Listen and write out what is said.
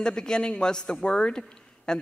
In the beginning was the Word, and